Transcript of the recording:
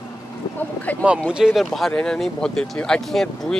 माँ, मुझे इधर बाहर रहना नहीं बहुत देर के लिए। I can't breathe.